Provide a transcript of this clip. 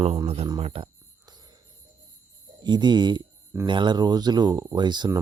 ఉన్నదన్నమాట. ఇది నెల రోజులు వయసున్న.